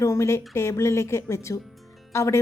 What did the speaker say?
റൂമിലെ ടേബിളിലേക്ക് വെച്ചു. അവിടെ.